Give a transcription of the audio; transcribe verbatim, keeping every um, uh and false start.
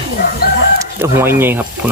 แต่หัวยังไงครับ